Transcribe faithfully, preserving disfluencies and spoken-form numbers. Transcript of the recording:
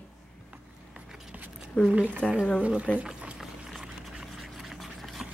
Mix that in a little bit.